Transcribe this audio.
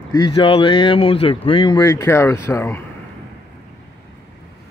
These are the animals of Greenway Carousel.